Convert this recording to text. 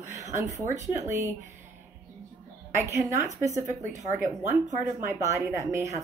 Unfortunately, I cannot specifically target one part of my body that may have